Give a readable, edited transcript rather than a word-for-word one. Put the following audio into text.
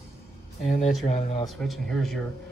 And that's your on and off switch. And here's your